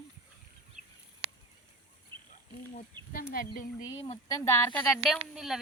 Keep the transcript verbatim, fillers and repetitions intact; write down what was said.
ఈ మొత్తం గడ్డి ఉంది, మొత్తం దారక గడ్డే ఉంది ఇలా.